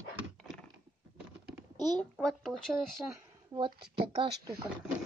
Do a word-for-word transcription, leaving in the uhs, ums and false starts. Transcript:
І от получилася вот така штука.